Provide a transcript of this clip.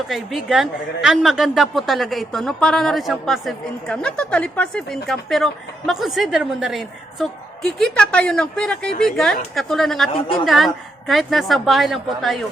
Kaibigan, and maganda po talaga ito, no? Para na rin siyang passive income. Not totally passive income, pero makonsider mo na rin. So, kikita tayo ng pera, kaibigan, katulad ng ating tindahan, kahit nasa bahay lang po tayo.